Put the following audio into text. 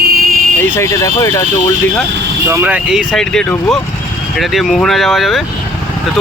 এই সাইডে দেখো, এটা হচ্ছে ওল্ড দীঘা। তো আমরা এই সাইড দিয়ে ঢুকবো, এটা দিয়ে মোহনা যাওয়া যাবে। তো।